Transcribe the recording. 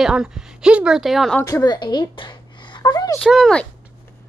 On his birthday on October the 8th. I think he's turning like